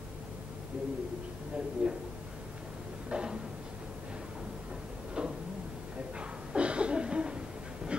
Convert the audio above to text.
Нет.